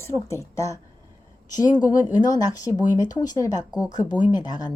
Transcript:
수록돼 있다. 주인공은 은어 낚시 모임의 통신을 받고 그 모임에 나간다.